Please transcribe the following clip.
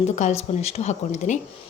1.25 ಸ್ಪೂನಷ್ಟು ಹಾಕ್ಕೊಂಡಿದ್ದೀನಿ.